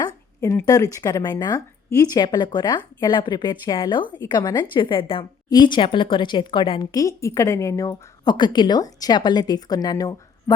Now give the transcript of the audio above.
ఎంతో రుచికరమైన ఈ చేపల కూర ఎలా ప్రిపేర్ చేయాలో ఇక మనం చూసేద్దాం. ఈ చేపల కూర చేసుకోవడానికి ఇక్కడ నేను 1 కిలో చేపల్ని తీసుకున్నాను.